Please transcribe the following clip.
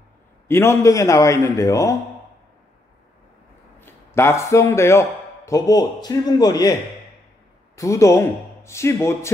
인원동에 나와 있는데요. 낙성대역 도보 7분 거리에 두 동 15층.